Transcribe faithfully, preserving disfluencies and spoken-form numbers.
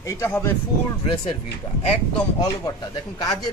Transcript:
এইটা হবে ফুল ড্রেসের ভিউটা, একদম অল ওভারটা। দেখুন কাজের।